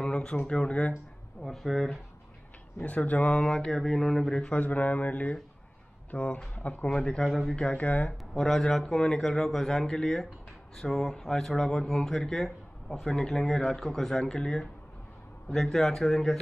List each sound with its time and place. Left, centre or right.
0.0 s a sound: centre
0.5 s a man's voice: centre
1.4 s speech: centre
2.8 s speech: left
3.5 s a man's voice: centre; by 6.9 s left
6.9 s a man's voice: centre
7.2 s speech: centre
7.7 s speech: left
8.4 s a man's voice: centre